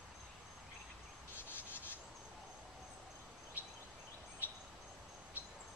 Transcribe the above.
(no speech)